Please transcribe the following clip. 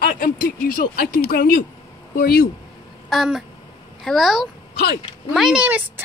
I am 10 years old. I can ground you. Who are you? Hello? Hi. My name is.